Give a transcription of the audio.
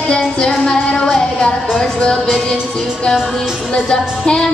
Then turn my head away. Got a first world vision to complete. Lift up hand.